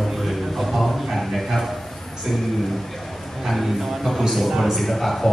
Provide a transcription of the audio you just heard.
มือพร้อมๆกันนะครับ ซึ่ง ท่านพระครูโสภณศิลปาคม